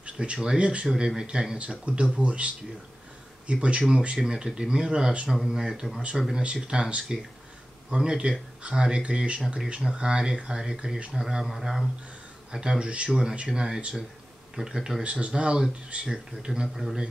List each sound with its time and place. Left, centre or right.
0.0 s speech: right
5.3 s speech: centre
6.4 s speech: centre
12.4 s speech: centre